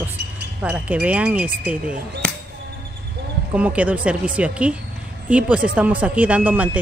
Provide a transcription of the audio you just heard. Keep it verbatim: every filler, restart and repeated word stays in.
Para que vean este de cómo quedó el servicio aquí. Y pues estamos aquí dando mantenimiento.